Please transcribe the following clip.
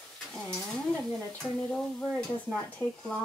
And I'm going to turn it over. It does not take long.